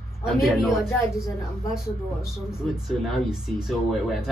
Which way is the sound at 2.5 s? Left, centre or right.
Centre.